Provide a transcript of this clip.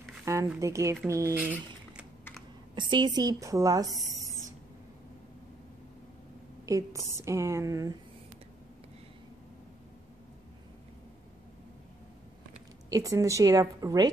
And they gave me a CC Plus. It's in the shade of Rich.